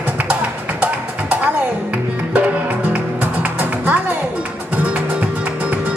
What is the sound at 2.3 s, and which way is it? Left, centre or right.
Music, centre.